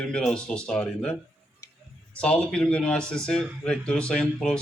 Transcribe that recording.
21 Ağustos tarihinde. Sağlık Bilimleri Üniversitesi Rektörü Sayın Profesör.